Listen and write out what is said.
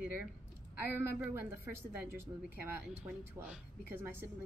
I remember when the first Avengers movie came out in 2012 because my siblings.